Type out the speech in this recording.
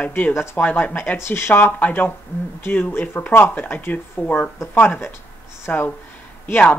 I do. That's why I like my Etsy shop. I don't do it for profit. I do it for the fun of it. So, yeah,